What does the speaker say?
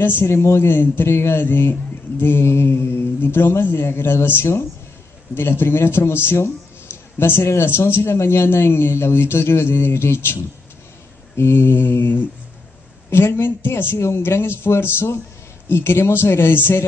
Ceremonia de entrega de diplomas de la graduación de las primeras promoción va a ser a las 11 de la mañana en el Auditorio de Derecho. Realmente ha sido un gran esfuerzo y queremos agradecer.